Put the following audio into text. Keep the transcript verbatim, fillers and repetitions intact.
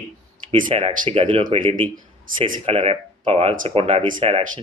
విశాలాక్షి గదిలోకి వెళ్ళింది. శశికళ రెప్ప వాల్చకుండా విశాలాక్షి.